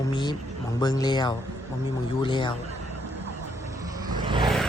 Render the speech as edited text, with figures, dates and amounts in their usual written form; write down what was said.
มีหม่องเบิ่งแล้วบ่มีหม่องอยู่แล้ว